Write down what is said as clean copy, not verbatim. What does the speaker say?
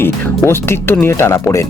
অস্তিত্ব নিয়ে টানাপোড়েন।